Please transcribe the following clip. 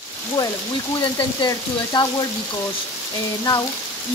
Well, we couldn't enter to the tower because now